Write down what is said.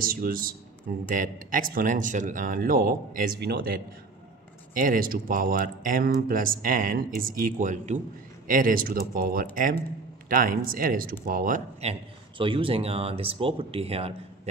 Use that exponential law, as we know that a raised to power m plus n is equal to a raised to the power m times a raised to power n. So using this property here,